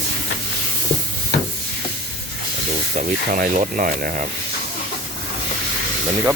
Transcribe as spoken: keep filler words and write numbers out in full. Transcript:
มาดูสวิตช์ข้างในรถหน่อยนะครับ ตอนนี้ก็